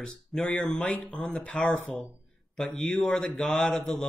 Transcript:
Nor your might on the powerful, but you are the God of the